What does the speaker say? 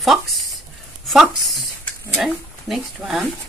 Fox, fox. Right? Next one.